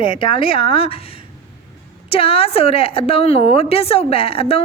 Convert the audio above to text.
တဲ့ဒါလေးကကြားဆိုတဲ့အသုံးကိုပစ္စုပ္ပန်အသုံး။